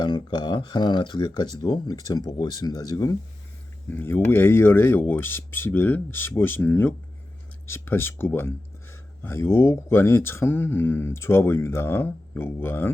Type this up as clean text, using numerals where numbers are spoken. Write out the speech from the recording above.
않을까, 하나나 두 개까지도 이렇게 좀 보고 있습니다. 지금 요거 A열에 요거 10, 11, 15, 16, 18, 19번. 요 구간이 참 좋아 보입니다. 요 구간.